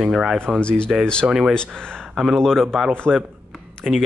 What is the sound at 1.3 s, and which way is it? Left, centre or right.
Speech, centre.